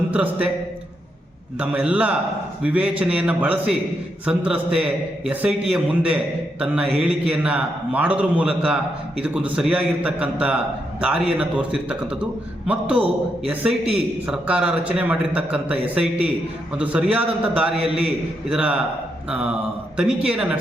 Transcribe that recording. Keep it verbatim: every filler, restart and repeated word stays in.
ಸಂತ್ರಸ್ತೆ ನಮ್ಮ ಎಲ್ಲ ವಿವೇಚನೆಯನ್ನು ಬಳಸಿ ಸಂತ್ರಸ್ತೆ ಎಸ್ I ಟಿಯ ಮುಂದೆ ತನ್ನ ಹೇಳಿಕೆಯನ್ನು ಮಾಡೋದ್ರ ಮೂಲಕ ಇದಕ್ಕೊಂದು ಸರಿಯಾಗಿರ್ತಕ್ಕಂಥ ದಾರಿಯನ್ನು ತೋರಿಸಿರ್ತಕ್ಕಂಥದ್ದು. ಮತ್ತು S I T, ಸರ್ಕಾರ ರಚನೆ ಮಾಡಿರ್ತಕ್ಕಂಥ S I T ಒಂದು ಸರಿಯಾದಂಥ ದಾರಿಯಲ್ಲಿ ಇದರ ತನಿಖೆಯನ್ನು.